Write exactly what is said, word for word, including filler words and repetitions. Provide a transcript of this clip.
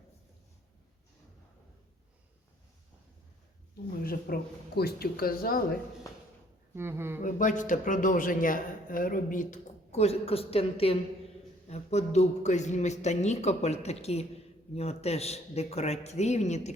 Ну, ми вже про Костю казали. Угу. Ви бачите продовження е, робіт Ко- Костянтин Поддубко з міста Нікополь, такі в нього теж декоративні, такі.